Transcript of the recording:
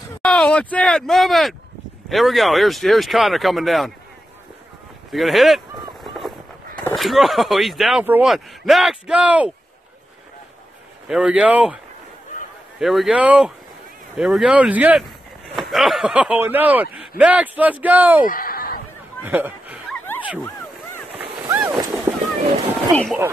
Oh, let's see it. Move it. Here we go. Here's Connor coming down. Is he gonna hit it? Oh, he's down for one. Next, go. Here we go. Here we go. Here we go. Does he get it? Oh, another one. Next, let's go. Boom. Oh.